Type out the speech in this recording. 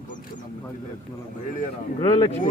ಬಂತು ನಮ್ಮ ಜಿಲ್ಲೆಯಲ್ಲಿ ಮಹಿಳೆಯರ. ಗೃಹಲಕ್ಷ್ಮಿ.